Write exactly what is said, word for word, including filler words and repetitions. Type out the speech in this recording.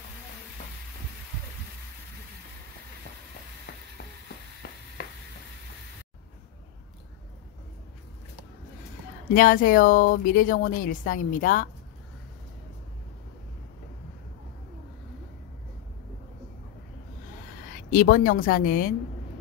안녕하세요. 미래정원의 일상입니다. 이번 영상은